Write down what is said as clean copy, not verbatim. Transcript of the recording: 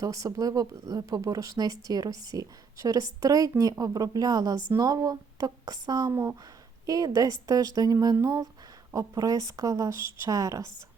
Особливо по борошнистій росі. Через 3 дні обробляла знову так само і десь тиждень минув, оприскала ще раз.